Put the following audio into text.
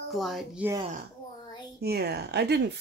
Glide, yeah. Glide. Yeah, I didn't.